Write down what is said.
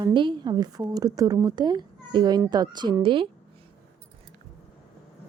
అండి, అవి 4 తురిమితే ఇగో ఇంత వచ్చింది.